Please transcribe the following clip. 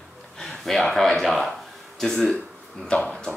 没有啊，开玩笑啦，就是你懂吗？总。